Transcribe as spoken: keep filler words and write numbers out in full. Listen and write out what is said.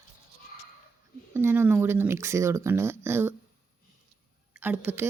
അപ്പോൾ ഞാൻ ഒന്നും കൂടി ഒന്ന് മിക്സ് ചെയ്ത് കൊടുക്കുന്നുണ്ട്. അടുപ്പത്ത്.